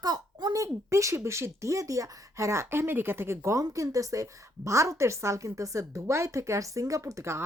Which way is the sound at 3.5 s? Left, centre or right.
Right.